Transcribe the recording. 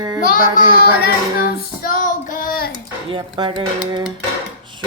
Mama, Butter, that smells so good. Yeah, butter.